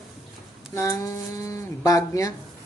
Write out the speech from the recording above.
Ng bag niya.